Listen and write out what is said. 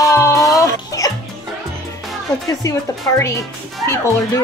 Let's go see what the party people are doing.